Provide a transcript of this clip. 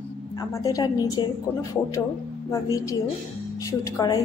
আমাদের আর নিজের কোনো ফটো বা ভিডিও শ্যুট করাই।